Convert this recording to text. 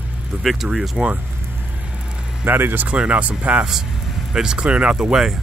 The victory is won. Now they just clearing out some paths. They just clearing out the way.